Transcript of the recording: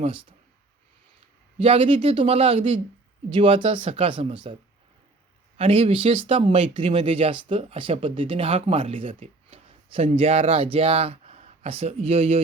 असतं. म्हणजे अगदी ते तुम्हाला अगदी जीवाचा सखा समजतात आणि हे विशेषतः मैत्रीमध्ये जास्त अशा पद्धतीने हाक मारली जाते. संज्या, राजा असं य य.